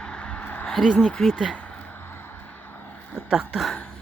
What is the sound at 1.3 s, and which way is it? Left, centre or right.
Speech, centre.